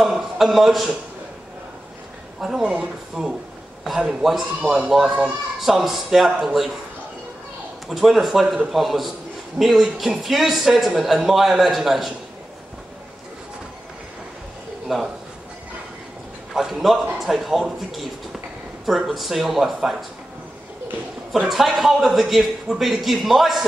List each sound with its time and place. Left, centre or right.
0.0 s a man's voice: centre
2.4 s speech: centre
7.9 s speech: centre
14.9 s speech: centre
16.5 s speech: centre
21.3 s speech: centre